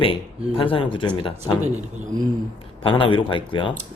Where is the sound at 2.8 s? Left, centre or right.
Left.